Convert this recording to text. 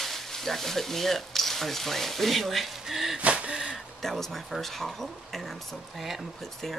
Y'all can hook me up. I'm just playing. But anyway, that was my first haul, and I'm so glad. I'm gonna put Sarah.